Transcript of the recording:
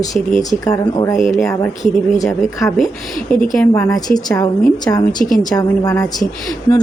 বসিয়ে দিয়েছি, কারণ ওরা এলে আবার খিদে পেয়ে যাবে, খাবে। এদিকে আমি বানাচ্ছি chowmein, chicken chowmein বানাচ্ছি।